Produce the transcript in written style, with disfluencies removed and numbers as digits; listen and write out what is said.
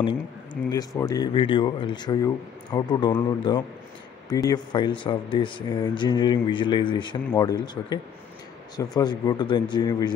Morning. In this video I will show you how to download the PDF files of this engineering visualization modules. Okay, so first go to the engineering.